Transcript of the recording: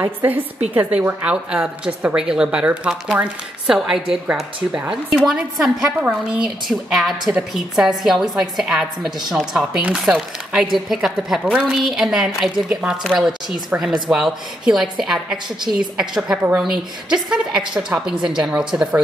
Likes this because they were out of just the regular buttered popcorn, so I did grab 2 bags. He wanted some pepperoni to add to the pizzas. He always likes to add some additional toppings, so I did pick up the pepperoni, and then I did get mozzarella cheese for him as well. He likes to add extra cheese, extra pepperoni, just kind of extra toppings in general to the frozen.